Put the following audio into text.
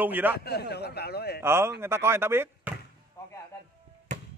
Luôn gì đó. Người ta coi người ta biết.